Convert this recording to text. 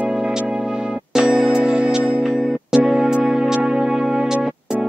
(no speech)